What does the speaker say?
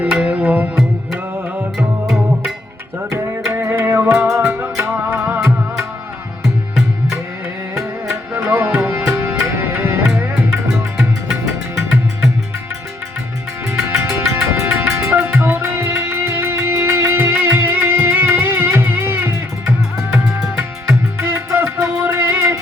એવો મૃગલો ચરે રે વનમાં એકલો એકલો. કસ્તુરી, કસ્તુરી.